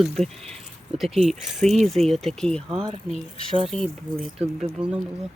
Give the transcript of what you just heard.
Тут би отакий сизий, отакий гарний шари були. Тут би воно було.